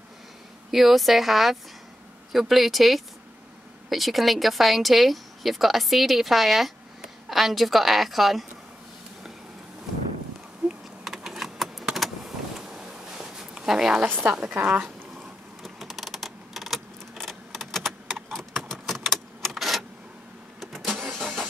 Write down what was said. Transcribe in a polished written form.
You also have your Bluetooth, which you can link your phone to. You've got a CD player and you've got aircon. There we are, let's start the car.